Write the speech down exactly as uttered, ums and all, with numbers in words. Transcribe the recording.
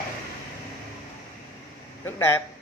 Rất đẹp.